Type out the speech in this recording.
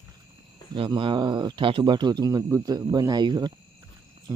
ઠાઠું બાઠું હતું મજબૂત બનાવ્યું.